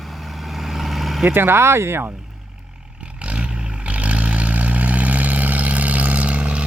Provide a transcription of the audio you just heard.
เฮ็ดจังได๋แนวนี้